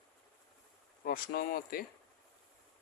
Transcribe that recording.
প্রশ্ন মতে।